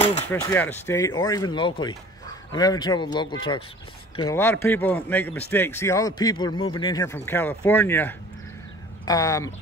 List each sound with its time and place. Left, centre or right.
0.3 s speech: centre